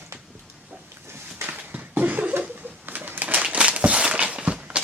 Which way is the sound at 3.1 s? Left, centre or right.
Right.